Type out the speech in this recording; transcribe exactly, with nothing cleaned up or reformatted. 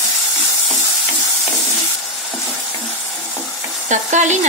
தக்காளி.